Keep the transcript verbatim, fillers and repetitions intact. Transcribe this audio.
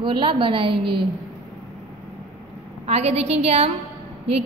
गोला बनाएंगे। आगे देखेंगे हम ये।